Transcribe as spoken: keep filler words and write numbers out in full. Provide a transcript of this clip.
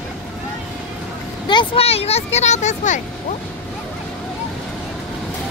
This way, you guys get out this way. Oh.